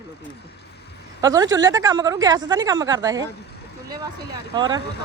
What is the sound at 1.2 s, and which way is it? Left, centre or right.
A woman's voice, centre.